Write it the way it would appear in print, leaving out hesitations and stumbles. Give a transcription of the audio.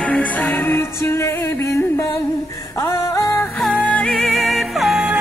痴情的面梦，啊海。